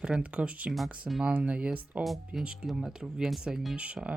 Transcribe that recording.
Prędkości maksymalnej jest o 5 km więcej niż